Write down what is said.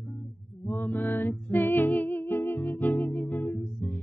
Woman, it seems.